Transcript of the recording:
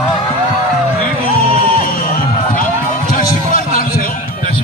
아이고. 자, 신발 놔주세요. 자,